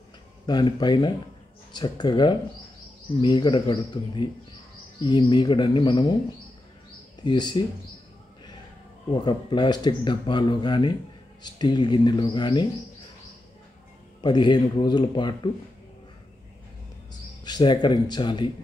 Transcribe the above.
దానిపైన చక్కగా మీగడ కడుతుంది. ఈ మీగడని మనము తీసి ఒక ప్లాస్టిక్ డబ్బాలో కానీ స్టీల్ గిన్నెలో కానీ 15 రోజుల పాటు సేకరించాలి.